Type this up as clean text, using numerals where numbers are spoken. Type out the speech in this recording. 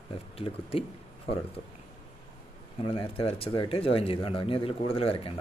ലെഫ്റ്റിൽ കുത്തി 4 എടുത്തു. നമ്മൾ നേരത്തെ വരച്ചതുമായിട്ട് ജോയിൻ ചെയ്തു കണ്ടോ. ഇനി അതിൽ കൂടുതൽ വരയ്ക്കണ്ട.